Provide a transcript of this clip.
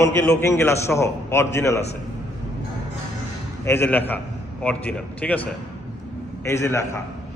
এমনকি looking glass সহ original আছে। এই যে লেখা অরিজিনাল, ঠিক আছে, এই যে লেখা।